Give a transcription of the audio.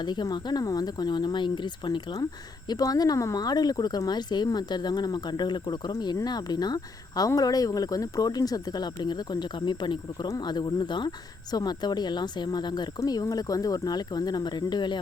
அதிகமாக நம்ம வந்து கொஞ்சம் கொஞ்சமாக இன்க்ரீஸ் பண்ணிக்கலாம். இப்போ வந்து நம்ம மாடுகளுக்கு கொடுக்குற மாதிரி சேம் மெத்தட் தாங்க நம்ம கன்றுகளுக்கு கொடுக்குறோம். என்ன அப்படின்னா அவங்களோட இவங்களுக்கு வந்து ப்ரோட்டீன் சத்துக்கள் அப்படிங்கிறது கொஞ்சம் கம்மி பண்ணி கொடுக்குறோம், அது ஒன்று தான். ஸோ மற்றபடி எல்லாம் சேமாக தாங்க இருக்கும். இவங்களுக்கு வந்து ஒரு நாளைக்கு வந்து நம்ம 2 வேளை.